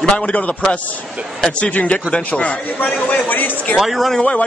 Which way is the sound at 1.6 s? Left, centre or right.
Left.